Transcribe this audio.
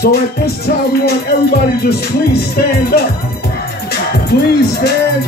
So at this time, we want everybody to just please stand up. Please stand.